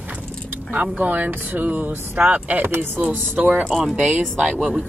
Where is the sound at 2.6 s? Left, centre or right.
Right.